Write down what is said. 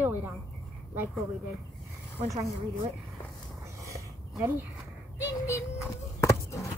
Really down, like what we did when trying to redo it. Ready? Ding, ding.